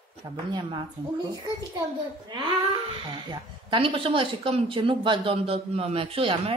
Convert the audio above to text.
Ta bëjmë një macën këtu. Unë shko ti kam do. Po, ja. Tani për shembull e shikojmë që nuk vazhdon dot më me kështu, ja merr.